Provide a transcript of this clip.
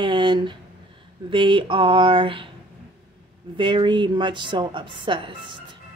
And they are very much so obsessed.